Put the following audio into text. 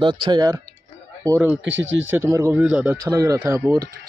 अच्छा यार, और किसी चीज़ से तो मेरे को व्यू ज़्यादा अच्छा लग रहा था। और।